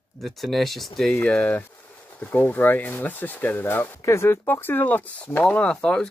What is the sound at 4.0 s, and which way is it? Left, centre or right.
Speech, left.